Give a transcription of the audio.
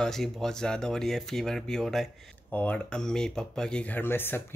खांसी बहुत ज़्यादा हो रही है, फीवर भी हो रहा है और अम्मी पापा की घर में सबकी।